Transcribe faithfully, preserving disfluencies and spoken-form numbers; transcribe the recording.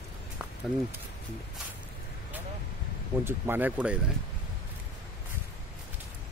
ಒಂದು ಚಿಕ್ಕ ಮನೆ ಕೂಡ ಇದೆ.